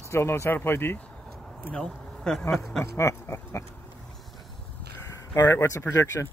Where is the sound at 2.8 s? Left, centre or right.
Left.